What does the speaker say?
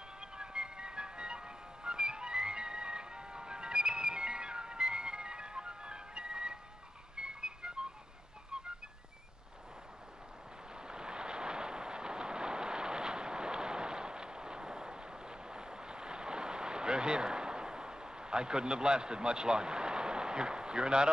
We're here. I couldn't have lasted much longer. You're not